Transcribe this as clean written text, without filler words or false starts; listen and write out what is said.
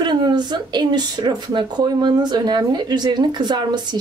Fırınınızın en üst rafına koymanız önemli. Üzerinin kızarması